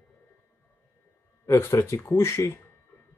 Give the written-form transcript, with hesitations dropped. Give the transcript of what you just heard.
Экстра текущий.